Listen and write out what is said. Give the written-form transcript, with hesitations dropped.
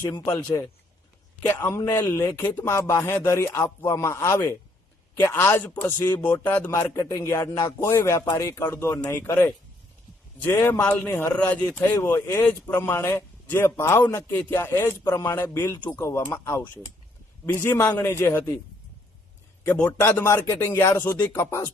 Simple છે કે અમને લેખિતમાં બાહેધરી આપવામાં આવે કે આજ પછી બોટાદ માર્કેટિંગ યાર્ડના કોઈ વેપારી કડદો નહીં કરે. જે માલની હરરાજી થઈ હોય એ જ પ્રમાણે, જે ભાવ નક્કી થયા એ જ પ્રમાણે બિલ ચૂકવવામાં આવશે. બીજી માંગણી જે હતી કે બોટાદ માર્કેટિંગ યાર્ડ સુધી કપાસ